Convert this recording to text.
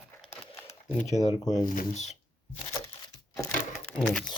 Bunu kenara koyabiliriz. Evet.